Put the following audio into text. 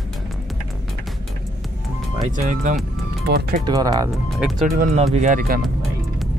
भाइ चाहिँ एकदम पर्फेक्ट गर आज, एकचोटि पनि नबिगारिकन।